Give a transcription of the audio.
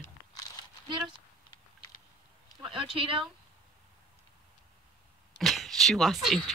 Little, you want your Cheeto? She lost interest.